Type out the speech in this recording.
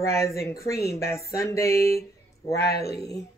Cream by Sunday Riley.